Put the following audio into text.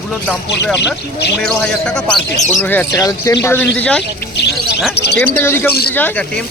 এগুলোর দাম পড়বে আপনার 15,000 টাকা পার পেয়ার। 15,000 টাকা। টেমটা যদি নিতে চায়? হ্যাঁ? টেমটা যদি কেউ নিতে চায়? আচ্ছা, টেম।